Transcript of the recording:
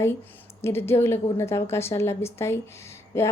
నిరుద్యోగులకు ఉన్నత అవకాశాలు లభిస్తాయి.